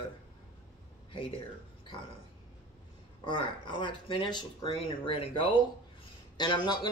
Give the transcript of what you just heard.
Hey there, kind of. Alright, I like to finish with green and red and gold. And I'm not going